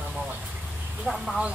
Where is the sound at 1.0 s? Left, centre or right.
Centre.